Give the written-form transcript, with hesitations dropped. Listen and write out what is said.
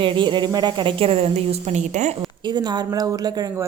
ரெடிமேடாக கிடைக்கிறத வந்து யூஸ் பண்ணிக்கிட்டேன். இது நார்மலாக உருளைக்கிழங்கு.